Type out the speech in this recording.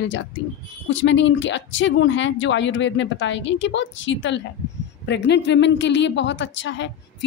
जाती हैं। कुछ मैंने इनके अच्छे गुण हैं जो आयुर्वेद में बताए गए कि बहुत शीतल है, प्रेग्नेंट वीमेन के लिए बहुत अच्छा है।